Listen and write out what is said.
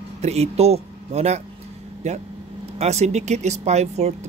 382. Mao na. Yeah. Syndicate is 543.